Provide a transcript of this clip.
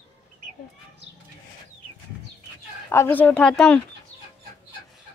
अब इसे उठाता हूँ।